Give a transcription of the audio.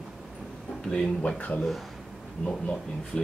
Plain white color, not inflamed.